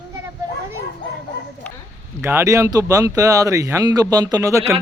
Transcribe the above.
ಗಾಡಿ ಅಂತೂ ಬಂತ, ಆದ್ರೆ ಹೆಂಗೆ ಬಂತು ಅನ್ನೋದು.